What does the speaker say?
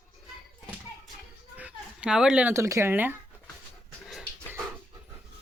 आवडलं ना तुला खेळण्या?